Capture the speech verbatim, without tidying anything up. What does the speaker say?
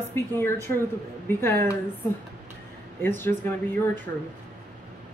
Speaking your truth, because it's just gonna be your truth.